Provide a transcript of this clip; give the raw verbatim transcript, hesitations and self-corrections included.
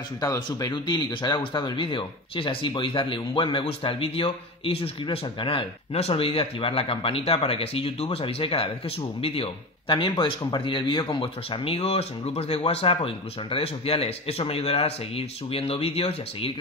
Resultado súper útil y que os haya gustado el vídeo. Si es así, podéis darle un buen me gusta al vídeo y suscribiros al canal. No os olvidéis de activar la campanita para que así YouTube os avise cada vez que subo un vídeo. También podéis compartir el vídeo con vuestros amigos, en grupos de WhatsApp o incluso en redes sociales. Eso me ayudará a seguir subiendo vídeos y a seguir creciendo.